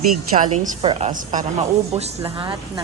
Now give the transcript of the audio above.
Big challenge for us para maubos lahat ng